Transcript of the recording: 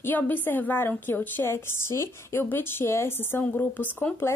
E observaram que o TXT e o BTS são grupos completamente